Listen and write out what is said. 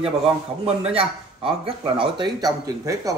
Nha bà con, Khổng Minh đó nha. Đó, rất là nổi tiếng trong truyền thuyết đó.